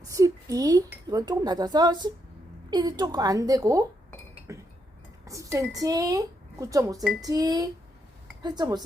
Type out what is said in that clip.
12, 이건 조금 낮아서 11 조금 안 되고 10cm, 9.5cm, 8.5cm.